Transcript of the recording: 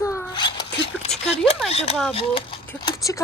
Köpük çıkarıyor mu acaba bu? Köpük çıkar.